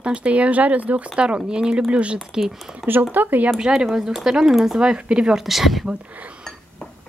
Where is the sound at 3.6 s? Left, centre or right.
Centre.